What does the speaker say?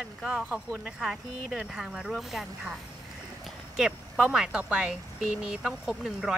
ก็ขอบคุณนะคะที่เดินทางมาร่วมกันค่ะ เก็บเป้าหมายต่อไป ปีนี้ต้องครบ 100